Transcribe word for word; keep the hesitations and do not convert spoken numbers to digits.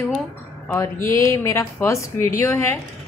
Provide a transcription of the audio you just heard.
हूँ और ये मेरा फर्स्ट वीडियो है।